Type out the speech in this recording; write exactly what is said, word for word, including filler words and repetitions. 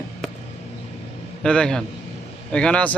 এই দেখেন, এখানে আছে।